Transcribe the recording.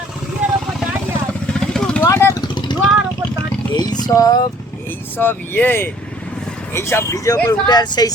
ইয়ের ওপর দাঁড়িয়ে আছে, কিন্তু রডের লোহার ওপর দাঁড়িয়ে। এইসব ব্রিজের উপর উঠে আর সেই।